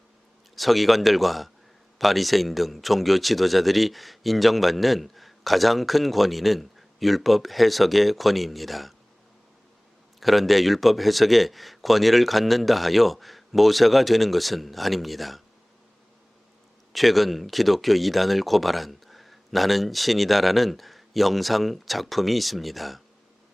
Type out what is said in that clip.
서기관들과 바리새인 등 종교 지도자들이 인정받는 가장 큰 권위는 율법 해석의 권위입니다. 그런데 율법 해석의 권위를 갖는다 하여 모세가 되는 것은 아닙니다. 최근 기독교 이단을 고발한 나는 신이다라는 영상 작품이 있습니다.